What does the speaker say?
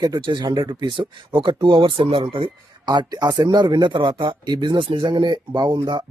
Ticket వచ్చేసి 100 rupees. ఒక 2 hours seminar ఉంటుంది. ఆ సెమినార్ విన్న తర్వాత ఈ బిజినెస్ నిజంగానే బాగుందా?